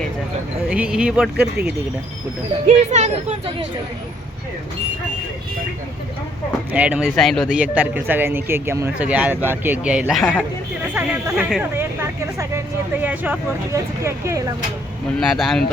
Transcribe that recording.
ही ही बोट करते की तिकडं कुठं? घे सागर, कोणता घ्यायचा? ॲडमध्ये सांगितलं होतं 1 तारखेला सगळ्यांनी केक घ्या म्हणून, सगळे आले बा केक घ्यायला. तिला सगळ्यांना सांगितलं होतं, 1 तारखेला सगळ्यांनी येतं या शॉपवरती यायचं केक घ्यायला म्हणून. म्हणून आता आम्ही.